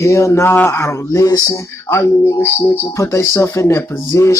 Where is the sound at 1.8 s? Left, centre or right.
Left.